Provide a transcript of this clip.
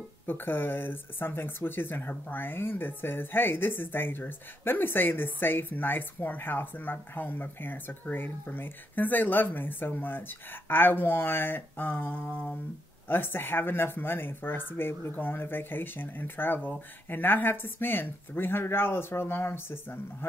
Because something switches in her brain that says, hey, this is dangerous. Let me stay in this safe, nice, warm house in my home my parents are creating for me since they love me so much. I want us to have enough money for us to be able to go on a vacation and travel and not have to spend $300 for an alarm system,